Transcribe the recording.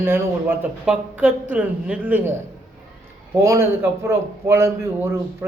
என்னன்னு ஒரு வார்த்தை பக்கத்தில் நில்லுங்க. போனதுக்கப்புறம் புலம்பி ஒரு.